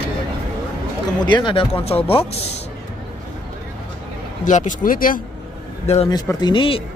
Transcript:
Kemudian ada console box dilapis kulit ya. Dalamnya seperti ini.